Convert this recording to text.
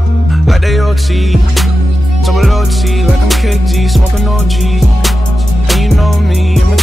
Like they OT, double OT, like I'm KD, smoking OG. And you know me, I'm a